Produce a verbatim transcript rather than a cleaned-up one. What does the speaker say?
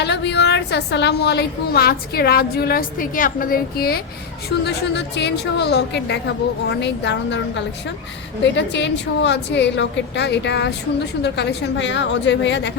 Hello viewers, আসসালামু আলাইকুম। আজকে রাজ জুয়েলার্স থেকে আপনাদেরকে সুন্দর সুন্দর চেন সহ লকেট দেখাবো। অনেক দারুণ দারুণ কালেকশন। তো এটা চেন সহ আছে এই লকেটটা। এটা সুন্দর সুন্দর কালেকশন ভাইয়া, অজয় ভাইয়া দেখা।